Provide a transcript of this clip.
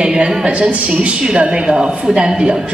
演员本身情绪的那个负担比较重。